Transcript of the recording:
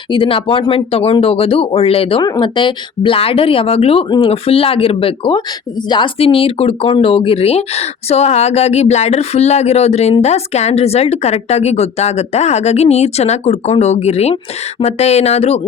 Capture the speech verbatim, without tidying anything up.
ಇದನ್ನು ಅಪಾಯಿಂಟ್ಮೆಂಟ್ ತೊಗೊಂಡು ಹೋಗೋದು ಒಳ್ಳೆಯದು. ಮತ್ತು ಬ್ಲ್ಯಾಡರ್ ಯಾವಾಗಲೂ ಫುಲ್ ಆಗಿರಬೇಕು, ಜಾಸ್ತಿ ನೀರು ಕುಡ್ಕೊಂಡು ಹೋಗಿರಿ. ಸೊ ಹಾಗಾಗಿ ಬ್ಲ್ಯಾಡರ್ ಫುಲ್ ಆಗಿರೋದ್ರಿಂದ ಸ್ಕ್ಯಾನ್ ರಿಸಲ್ಟ್ ಕರೆಕ್ಟಾಗಿ ಗೊತ್ತಾಗುತ್ತೆ. ಹಾಗಾಗಿ ನೀರು ಚೆನ್ನಾಗಿ ಕುಡ್ಕೊಂಡು ಹೋಗಿರಿ. ಮತ್ತು ಏನಾದರೂ.